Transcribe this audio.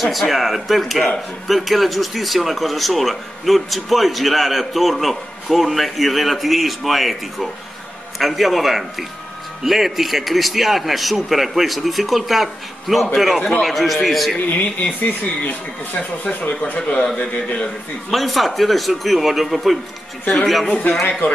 Essenziale, perché? Perché la giustizia è una cosa sola, non ci puoi girare attorno con il relativismo etico. Andiamo avanti. L'etica cristiana supera questa difficoltà, non però con la giustizia. Infici il senso stesso del concetto della giustizia. Ma infatti adesso qui io voglio, poi cioè, chiudiamo qui. Non è.